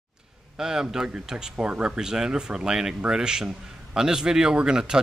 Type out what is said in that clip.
Hi, I'm Doug, your tech support representative for Atlantic British, and on this video we're going to touch